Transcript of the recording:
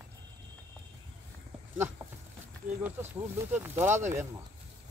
না, এই গরু তো সুট তো ধরা যাবে না।